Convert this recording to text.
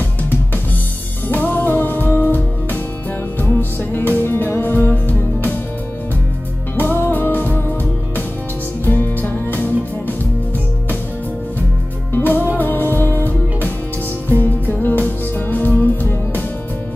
Whoa, now don't say nothing. Whoa, just let time pass. Whoa, just think of something.